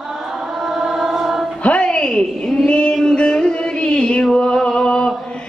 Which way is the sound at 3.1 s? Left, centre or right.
Left.